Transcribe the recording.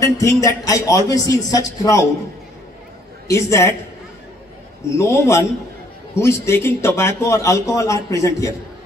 Thing that I always see in such crowd is that no one who is taking tobacco or alcohol are present here.